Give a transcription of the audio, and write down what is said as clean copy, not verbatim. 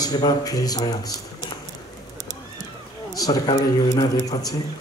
आशीर्वाद फ्री छ यहाँ। सरकारले योजना दिएपछि।